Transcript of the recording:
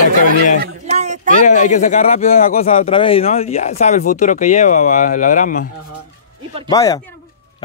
Que venía. Mira, hay que sacar rápido esa cosa otra vez y no, ya sabe el futuro que lleva, va, la grama. Vaya.